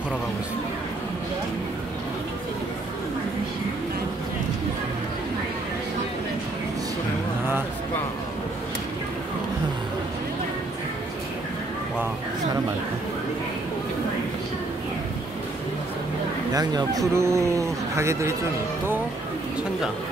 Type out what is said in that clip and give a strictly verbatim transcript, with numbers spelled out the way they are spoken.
걸어가고 있습니다. 아. 와, 사람 많다. 양옆으로 가게들이 좀 있고 천장.